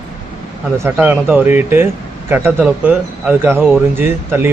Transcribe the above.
அந்த சட்டாகணத்தை உருவிட்டு கட்டத்தலப்பு அதுக்காக உறிஞ்சி தள்ளி.